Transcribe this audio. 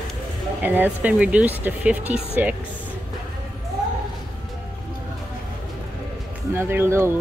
And that's been reduced to 56. Another little